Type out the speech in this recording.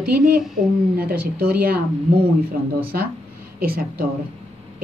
Tiene una trayectoria muy frondosa, es actor,